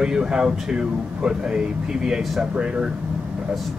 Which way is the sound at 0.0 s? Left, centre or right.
Centre.